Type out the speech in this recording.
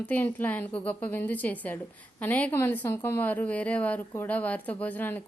ఇంట్లో ఆయనకు గొప్ప విందు చేశాడు. అనేక మంది సుంకం వారు, వేరే వారు కూడా వారితో భోజనానికి.